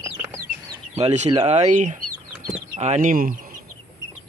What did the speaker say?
Bali sila ay anim.